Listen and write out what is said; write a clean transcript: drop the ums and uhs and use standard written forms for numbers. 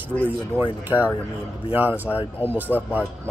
It's really annoying to carry. I mean, to be honest, I almost left my